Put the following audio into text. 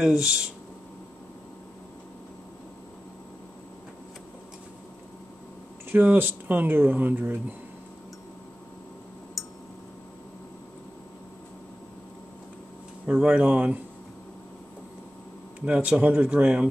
Is just under 100. We're right on. That's 100 grams.